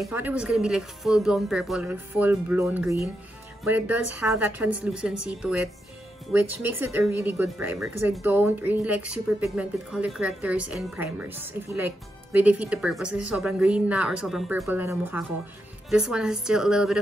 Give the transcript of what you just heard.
I thought it was gonna be like full-blown purple or full-blown green, but it does have that translucency to it, which makes it a really good primer because I don't really like super pigmented color correctors and primers. I feel like they defeat the purpose kasi sobrang green na or sobrang purple na ng mukha ko. This one has still a little bit of